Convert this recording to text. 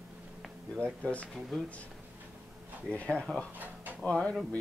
You like those ski boots? Yeah. Oh, I don't mean.